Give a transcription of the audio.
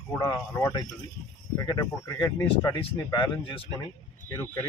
కూడా అలవాటు అవుతుంది. క్రికెట్ ఎప్పుడు క్రికెట్ని, స్టడీస్ని బ్యాలెన్స్ చేసుకొని మీరు కెరీర్.